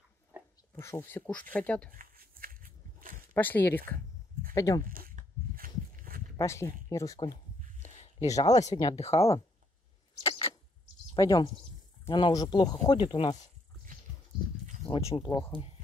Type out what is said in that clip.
Пошел, все кушать хотят. Пошли, Ириска. Пойдем. Пошли, Ируська. Лежала сегодня, отдыхала. Пойдем. Она уже плохо ходит у нас. Очень плохо.